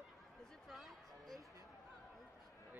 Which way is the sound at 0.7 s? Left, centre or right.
Centre.